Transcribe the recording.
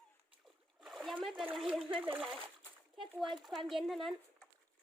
ยังไม่เป็นไรยังไม่เป็นไร แค่กลัวความเย็นเท่านั้น